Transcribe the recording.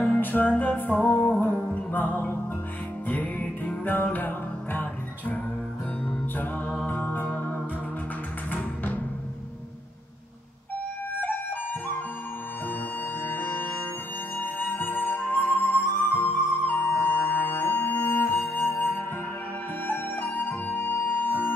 川的风貌，也听到了大地成长。